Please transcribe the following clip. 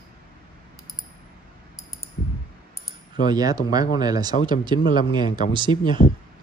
Rồi giá Tùng bán con này là 695.000 cộng ship nha.